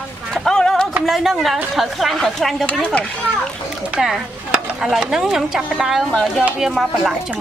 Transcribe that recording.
អូកំឡូវហ្នឹងត្រូវខ្លាញ់ទៅវិញកូនចា។ ឥឡូវហ្នឹងខ្ញុំចាប់ផ្ដើមយកវាមកប្រឡាក់។